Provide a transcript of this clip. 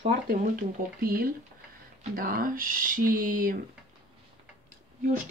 Foarte mult un copil, da, și eu știu.